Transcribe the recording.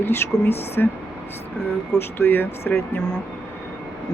Ліжко місце коштує в середньому.